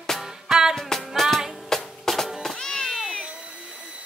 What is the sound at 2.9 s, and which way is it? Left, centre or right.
Cat, centre.